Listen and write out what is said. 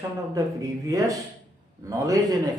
Of the previous knowledge and.